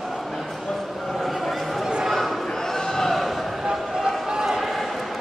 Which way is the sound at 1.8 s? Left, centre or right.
Centre.